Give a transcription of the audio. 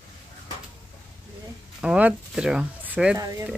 Otro suéter.